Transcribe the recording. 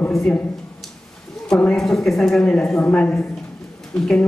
Profesión, con maestros que salgan de las normales y que no.